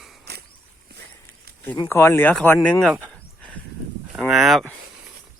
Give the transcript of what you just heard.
หินคอนเหลือคอนนึงครับ เอาไงครับ